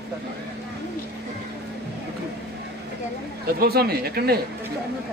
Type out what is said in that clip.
సత్యబాబు స్వామి ఎక్కండి.